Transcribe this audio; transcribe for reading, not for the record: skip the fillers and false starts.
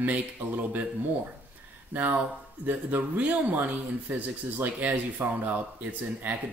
Make a little bit more. Now, the real money in physics is, like, as you found out, it's in